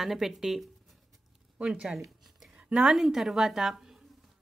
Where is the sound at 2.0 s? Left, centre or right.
Centre.